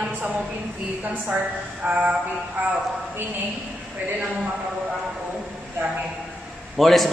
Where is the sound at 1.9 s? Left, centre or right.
Right.